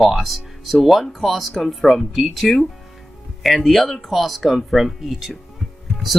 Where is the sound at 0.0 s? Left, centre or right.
Centre.